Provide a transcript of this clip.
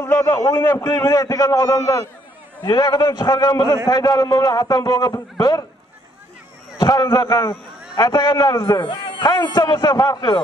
O'ynab kulib yurak degan odamlar yuragidan chiqargan bo'lsa, Saidali bilan Hatam boboga bir chiqaringizlar, ataganlaringizni qancha bo'lsa farqi yo'q.